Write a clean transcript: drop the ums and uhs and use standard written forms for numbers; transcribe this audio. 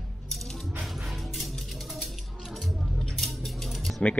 Make